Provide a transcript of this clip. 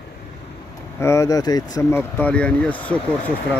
هذا تيتسمى بالطاليانية soccorso.